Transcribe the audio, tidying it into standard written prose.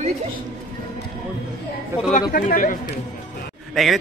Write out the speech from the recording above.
এখানে।